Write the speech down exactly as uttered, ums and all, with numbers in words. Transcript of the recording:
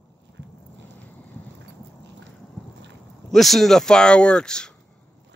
Listen to the fireworks.